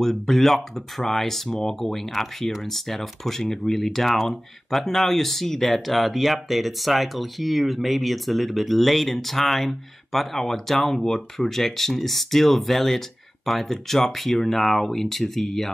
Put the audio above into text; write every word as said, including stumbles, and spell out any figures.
Will block the price more going up here instead of pushing it really down. But now you see that uh, the updated cycle here, maybe it's a little bit late in time, but our downward projection is still valid by the drop here now into the uh,